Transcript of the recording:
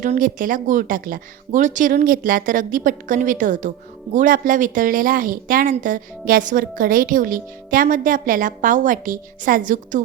चिरून घेतलेला गूळ टाकला. गूळ चिरून घेतला तर अगदी पटकन वितळतो. गूळ आपला वितळलेला आहे. त्यानंतर गॅसवर कढई ठेवली, त्यामध्ये आपल्याला पाव वाटी साजूक तूप.